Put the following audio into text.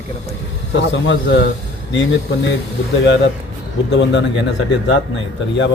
केलं पाहिजे. तर समज नियमितपणे बुद्धविहारात बुद्धवंदना घेण्यासाठी जात नाही तर या.